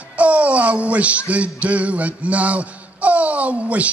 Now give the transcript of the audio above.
Oh, I wish they'd do it now. Oh, I wish.